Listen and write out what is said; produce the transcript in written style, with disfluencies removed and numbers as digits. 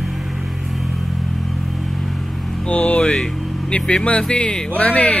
Oi, ni famous ni orang ni.